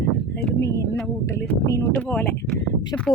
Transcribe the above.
അതായത് മീനിനെ കൂട്ടൽ, മീനൂട്ട് പോലെ. പക്ഷെ.